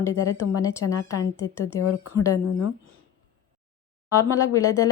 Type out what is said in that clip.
ತುಂಬಾ ಚೆನ್ನಾಗಿ ಕಾಣ್ತಿತ್ತು ದೇವ್ರು ಕೂಡ. ನಾರ್ಮಲಾಗಿ ವಿಳೆದೆಲೆ.